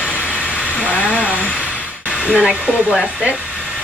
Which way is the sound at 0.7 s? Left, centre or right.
Left.